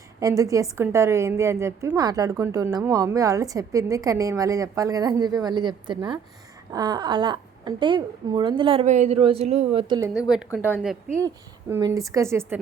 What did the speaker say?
ఎందుకు చేసుకుంటారు ఏంది అని చెప్పి మాట్లాడుకుంటున్నాము. మా మమ్మీ ఆల్రెడీ చెప్పింది, కానీ నేను మళ్ళీ చెప్పాలి కదా అని చెప్పి మళ్ళీ చెప్తున్నా. అలా అంటే 365 రోజులు ఒత్తులు ఎందుకు పెట్టుకుంటాం అని చెప్పి మేము డిస్కస్ చేస్తున్నాం.